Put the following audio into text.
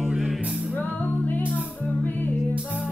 Rolling on the river.